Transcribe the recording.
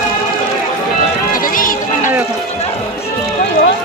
দেখো।